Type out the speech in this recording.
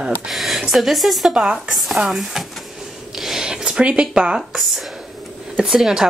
So this is the box. It's a pretty big box. It's sitting on top.